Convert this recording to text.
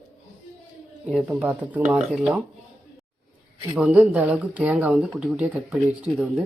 இதை இப்போ பாத்திரத்துக்கு மாற்றிடலாம். இப்போ வந்து இந்த அளவுக்கு தேங்காய் வந்து குட்டி குட்டியாக கட் பண்ணி வச்சுட்டு இதை வந்து